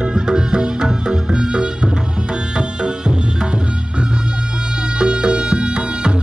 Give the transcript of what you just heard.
(no speech)